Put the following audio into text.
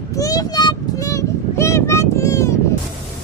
كيفتلي كيفتلي.